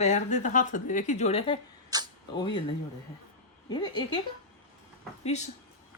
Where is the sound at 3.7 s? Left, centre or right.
Centre.